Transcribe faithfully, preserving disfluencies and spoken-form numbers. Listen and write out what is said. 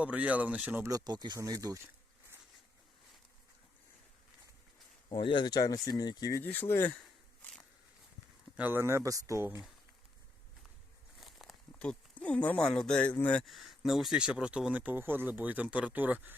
Добре є, але вони ще на обльот поки що не йдуть. О, є, звичайно, сім'ї, які відійшли, але не без того. Тут, ну, нормально, де не, не у всіх ще просто вони повиходили, бо і температура.